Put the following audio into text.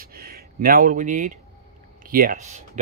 Now what do we need? Yes.